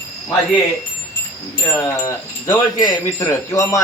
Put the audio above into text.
माझे जवळचे मित्र किंवा.